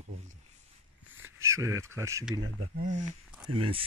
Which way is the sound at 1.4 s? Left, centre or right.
Centre.